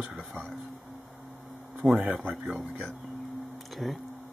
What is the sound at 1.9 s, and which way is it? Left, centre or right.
Speech, right.